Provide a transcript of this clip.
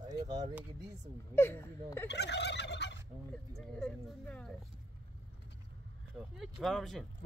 ای قاره که دیس. خب. فرا بشین.